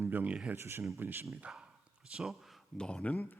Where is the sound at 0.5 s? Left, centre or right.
Right.